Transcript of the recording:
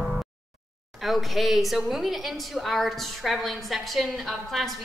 Okay, so moving into our traveling section of class, we